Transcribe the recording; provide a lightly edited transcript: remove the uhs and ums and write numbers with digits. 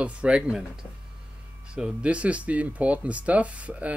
Fragment. So this is the important stuff.